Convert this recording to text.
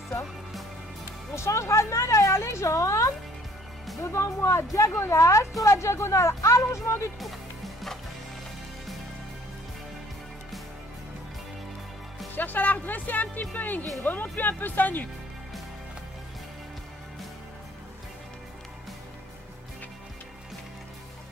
Ça. On changera de main derrière les jambes. Devant moi, diagonale. Sur la diagonale, allongement du tronc. Cherche à la redresser un petit peu, Ingrid. Remonte-lui un peu sa nuque.